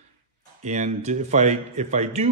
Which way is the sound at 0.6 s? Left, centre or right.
Centre.